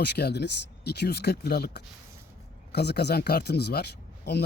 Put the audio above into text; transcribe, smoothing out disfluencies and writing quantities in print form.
Hoş geldiniz. 240 liralık kazı kazan kartımız var. Onları